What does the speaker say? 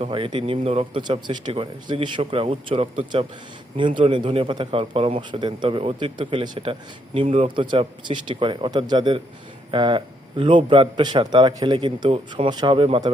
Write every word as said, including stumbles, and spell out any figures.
হয়। এটি নিম্ন রক্তচাপ সৃষ্টি করে। চিকিৎসকরা উচ্চ রক্তচাপ নিয়ন্ত্রণে ধনিয়া পাতা খাওয়ার পরামর্শ দেন, তবে অতিরিক্ত খেলে সেটা নিম্ন রক্তচাপ সৃষ্টি করে। অর্থাৎ যাদের low blood pressure তারা খেলে কিন্তু সমস্যা হবে, মাথা।